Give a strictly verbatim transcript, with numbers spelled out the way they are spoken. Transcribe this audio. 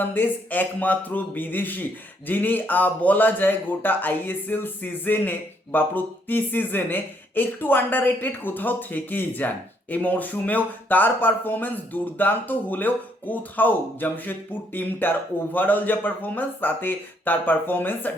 Fernandez একমাত্র বিদেশি যিনি আহ, বলা যায় গোটা আইএসএল সিজনে বা প্রতি সিজনে একটু আন্ডাররেটেড কোথাও থেকেই যান। এই মরশুমেও তার পারফরমেন্স দুর্দান্ত হলেও কোথাও জামশেদপুর টিমটার ওভারঅল যা পারফরমেন্স, তাতে তার পারফরমেন্স।